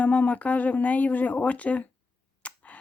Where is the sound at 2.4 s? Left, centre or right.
Left.